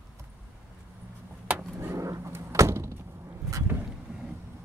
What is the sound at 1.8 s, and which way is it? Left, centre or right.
Vehicle, right.